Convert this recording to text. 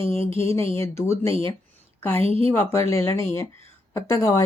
नाही आहे, घी नाही आहे, दूध नाही आहे, काहीही वापरलेलं नाही आहे. फक्त गव्हा.